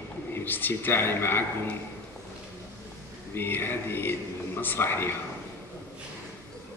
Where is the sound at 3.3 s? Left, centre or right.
Left.